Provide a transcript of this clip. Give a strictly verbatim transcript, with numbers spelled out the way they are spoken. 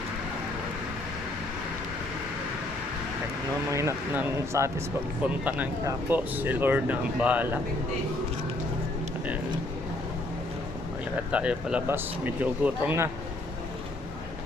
Ano mga hinatnan sa atin sa pagpunta ng Quiapo, si Lord na ang bahala. Ayan. Maglakad tayo palabas, medyo gutom na.